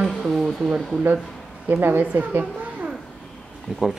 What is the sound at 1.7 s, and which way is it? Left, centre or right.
Speech, right.